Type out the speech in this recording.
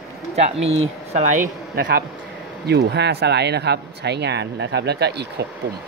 จะมีสไลด์นะครับ อยู่ 5 สไลด์นะครับ ใช้งานนะครับ แล้วก็อีก 6 ปุ่ม